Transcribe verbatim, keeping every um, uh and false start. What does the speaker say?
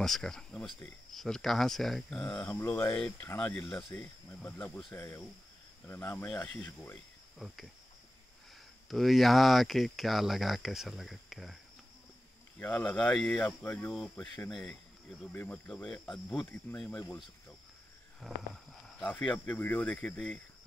नमस्कार। नमस्ते। सर, कहाँ से आए? अ, हम लोग आए ठाणा जिला से, मैं बदलापुर से आया हूँ। मेरा नाम है आशीष गोड़े। ओके, तो यहाँ आके क्या लगा, कैसा लगा, क्या है? क्या लगा, ये आपका जो क्वेश्चन है ये तो बेमतलब है, अद्भुत इतना ही मैं बोल सकता हूँ। काफ़ी आपके वीडियो देखे थे।